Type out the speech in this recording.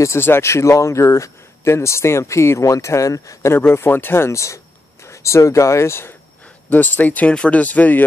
This is actually longer than the Stampede 110, and they're both 110s. So guys, just stay tuned for this video.